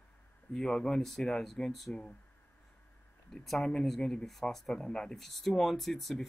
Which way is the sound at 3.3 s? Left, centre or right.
Centre.